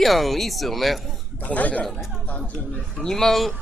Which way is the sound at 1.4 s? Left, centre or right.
Left.